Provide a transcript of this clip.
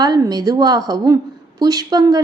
மெதுவாகவும் புஷ்பங்கள்.